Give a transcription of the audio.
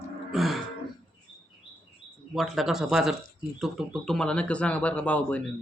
वाटला कसा बाजार तुम्हाला नक्की सांगा बरं का भाऊ बहिणींनो.